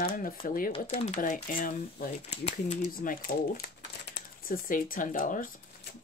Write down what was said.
Not an affiliate with them, but I am, like, you can use my code to save $10.